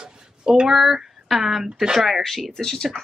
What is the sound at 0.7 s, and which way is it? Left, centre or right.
Speech, centre.